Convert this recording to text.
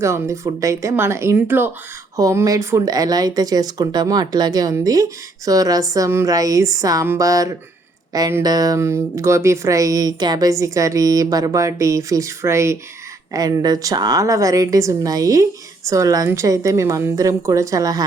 ఉంది ఫుడ్ అయితే. మన ఇంట్లో home made food ఎలా అయితే చేసుకుంటామో అట్లాగే ఉంది. So rasam, rice, sambar and gobi fry, cabbage curry, barbati, fish fry and చాలా వెరైటీస్ ఉన్నాయి. సో లంచ్ అయితే మేమందరం కూడా చాలా.